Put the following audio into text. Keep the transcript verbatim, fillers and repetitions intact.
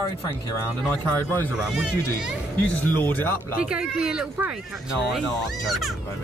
Carried Frankie around and I carried Rose around. What do you do? You just lord it up, love. He gave me a little break, actually. No, I know, I'm joking, baby.